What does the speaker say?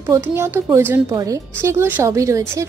প্রতিনিয়ত প্রয়োজন পড়ে সেগুলো সবই রয়েছে।